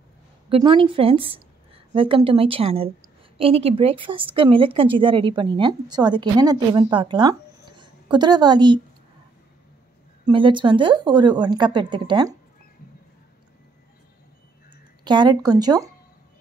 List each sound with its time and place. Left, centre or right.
0.5 s a woman's voice: centre
10.3 s a woman's voice: centre
14.7 s speech: centre